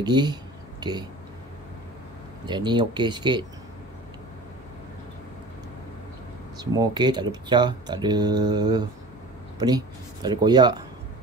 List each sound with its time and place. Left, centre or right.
0.0 s speech: centre
2.4 s speech: centre
6.6 s speech: centre